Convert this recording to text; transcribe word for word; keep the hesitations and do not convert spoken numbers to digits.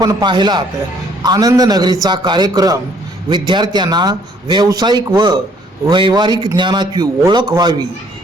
आपण पाहिलात आनंदनगरीचा कार्यक्रम. विद्यार्थ्यांना व्यावसायिक व व्यवहारिक ज्ञानाची ओळख व्हावी.